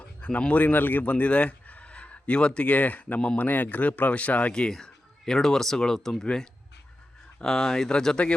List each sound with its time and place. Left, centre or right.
0.0 s a man's voice: left
3.2 s speech: centre
3.4 s speech: left
4.7 s speech: centre